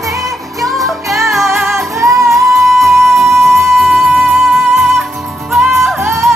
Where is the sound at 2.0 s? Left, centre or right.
Right.